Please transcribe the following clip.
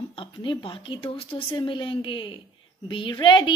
अपने बाकी दोस्तों से मिलेंगे। Be ready.